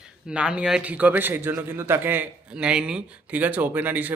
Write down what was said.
না নেওয়াই ঠিক হবে, সেই জন্য কিন্তু তাকে নেয়নি, ঠিক আছে, ওপেনার হিসেবে।